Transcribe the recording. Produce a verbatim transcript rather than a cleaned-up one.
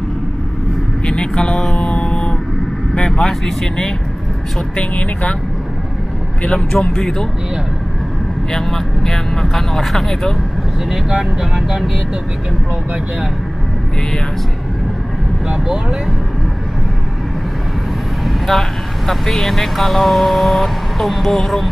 Ini kalau bebas di sini syuting ini, Kang, film zombie itu. Iya. Yang mak yang makan orang itu. Di sini kan jangankan gitu, bikin vlog aja. Iya sih. Nggak boleh. Enggak, tapi ini kalau tumbuh rumput.